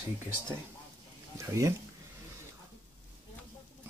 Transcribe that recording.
Así que este, está bien.